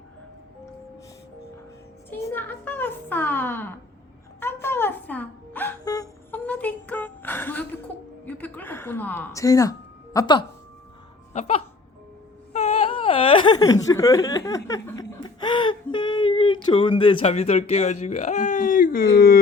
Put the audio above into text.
제인아, 아빠 왔어. 아빠 왔어. 엄마도 있고. 너 옆에 코 옆에 끌었구나. 제인아, 아빠, 아빠. 아, 좋아해. 아이고, 좋은데 잠이 덜 깨가지고 아이고.